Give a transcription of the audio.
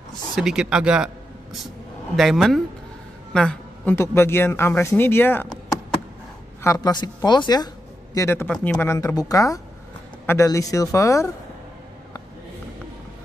Sedikit agak diamond. Nah, untuk bagian armrest ini dia hard plastik polos ya. Dia ada tempat penyimpanan terbuka, ada list silver.